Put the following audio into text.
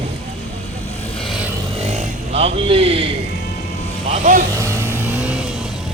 Lovely. পাগল।